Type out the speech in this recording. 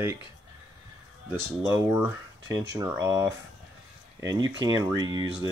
Take this lower tensioner off, and you can reuse